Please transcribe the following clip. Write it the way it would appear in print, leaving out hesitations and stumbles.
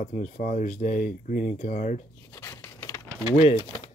Optimus Father's Day greeting card with